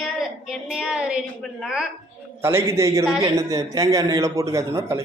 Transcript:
எண்ணெயாக ready பண்ணலாம். தலைக்கு தேய்க்கிறதுக்கு எண்ணெய் தேங்காய் எண்ணெயில் போட்டு காய்ச்சினா தலை.